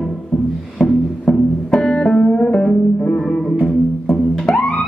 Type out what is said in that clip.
(no speech)